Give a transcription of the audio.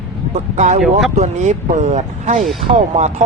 สกายวอล์กตัวนี้เปิดให้เข้ามาท่อง